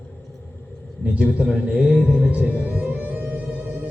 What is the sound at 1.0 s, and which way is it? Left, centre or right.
A man's voice, right.